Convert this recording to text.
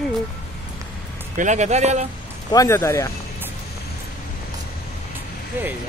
પેલા ગતા રહ્યા. કોણ જતા રહ્યા?